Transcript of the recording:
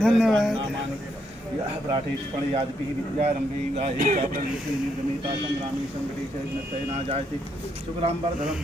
धन्यवाद। यः प्राठेष्पणयादपि विद्यारम्भे विवाहे च प्रवेशे निर्गमे च संग्रामे संकटे च विघ्नस्तय न जायते। शुक्लाम्बरधरं।